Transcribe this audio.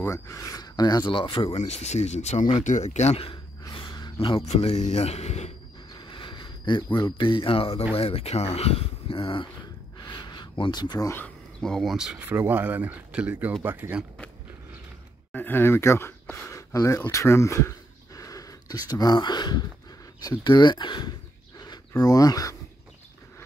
And it has a lot of fruit when it's the season. So I'm going to do it again, and hopefully it will be out of the way of the car once and for all. Well, once for a while anyway, till it goes back again. Here we go, a little trim, just about should do it for a while.